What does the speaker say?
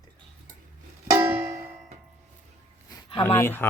हा. आणि हा.